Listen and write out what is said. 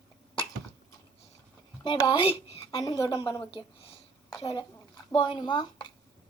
Merhaba. Annem de oradan bana bakıyor. Şöyle boynuma.